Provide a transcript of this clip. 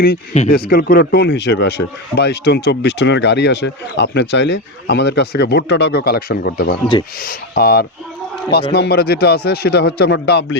Scale করে ton হিসেবে আসে, 22 টন 24 টনের গাড়ি আসে। আপনি চাইলে আমাদের কাছ থেকে ভুট্টাটাকেও কালেকশন করতে পারেন। আর 5 নম্বরে যেটা আছে সেটা হচ্ছে আপনার ডাবলি।